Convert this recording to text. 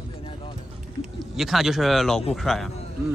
一看就是老顾客呀。